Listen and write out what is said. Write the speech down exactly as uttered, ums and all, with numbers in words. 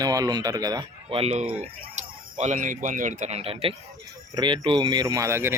వాళ్ళు ఉంటారు కదా, వాళ్ళు వాళ్ళని ఇబ్బంది పెడతారంట. అంటే రేటు మీరు మా దగ్గర.